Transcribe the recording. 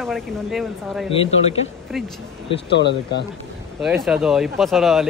ತಗೊಳಕ್ಕೆ ಇನ್ನೊಂದೇ 1,000. ಏನು ತೊಗೊಳಕ್ಕೆ? ಫ್ರಿಜ್. ಫ್ರಿಜ್ ತೊಗೊಳೋದಕ್ಕ? ಗೈಸ್, ಅದು 20,000.